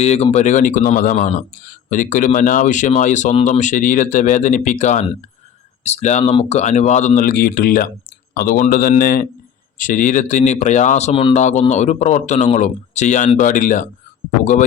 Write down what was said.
പ്രത്യേകം പരിഗണിക്കുന്ന മതമാണ്. ഒരിക്കലും അനാവശ്യമായി സ്വന്തം ശരീരത്തെ വേദനിപ്പിക്കാൻ ഇസ്ലാം നമുക്ക് അനുവാദം നൽകിയിട്ടില്ല. അതുകൊണ്ട് തന്നെ ശരീരത്തിന് പ്രയാസമുണ്ടാകുന്ന ഒരു പ്രവർത്തനങ്ങളും ചെയ്യാൻ പാടില്ല. പുകവലി.